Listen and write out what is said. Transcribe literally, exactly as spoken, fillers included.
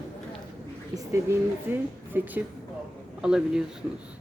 İstediğinizi seçip alabiliyorsunuz.